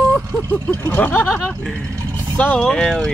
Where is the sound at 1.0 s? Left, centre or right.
Left.